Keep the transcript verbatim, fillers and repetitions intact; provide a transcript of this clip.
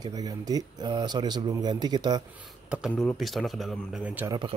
Kita ganti, uh, sorry sebelum ganti kita tekan dulu pistonnya ke dalam dengan cara pakai.